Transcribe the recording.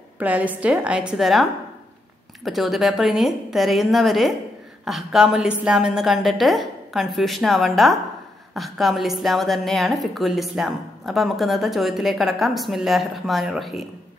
Playlist അയച്ചു തരാം. അപ്പോൾ ചോദ്യപേപ്പർ ഇനി തിരയുന്നവർ അഹ്കാമുൽ ഇസ്ലാം എന്ന് കണ്ടിട്ട് കൺഫ്യൂഷൻ ആവണ്ട. അഹ്കാമുൽ ഇസ്ലാം തന്നെയാണ് ഫിഖുൽ ഇസ്ലാം. അപ്പോൾ നമുക്ക് ഇന്നത്തെ ചോദ്യത്തിലേക്ക് കടക്കാം. ബിസ്മില്ലാഹിർ റഹ്മാനിർ റഹീം.